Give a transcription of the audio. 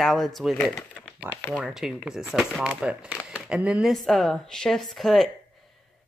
Salads with it, like one or two because it's so small. But and then this Chef's Cut.